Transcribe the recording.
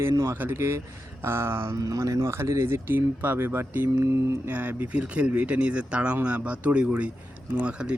নোয়াখালীকে মানে নোয়াখালীর এই যে টিম পাবে বা টিম বিপিএল খেলবে, এটা নিয়ে যে তাড়াহুড়া বা তড়িঘড়ি নোয়াখালী।